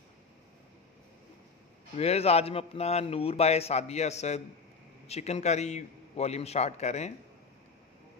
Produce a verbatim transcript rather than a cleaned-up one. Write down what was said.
Viewers, आज हम अपना नूर bye Sadia Asad chikankari volume start कर रहे हैं।